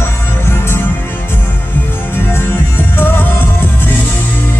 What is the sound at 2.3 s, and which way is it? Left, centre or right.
Music, left.